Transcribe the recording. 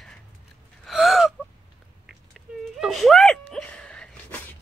What?